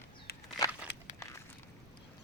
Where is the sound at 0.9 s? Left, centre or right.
Left.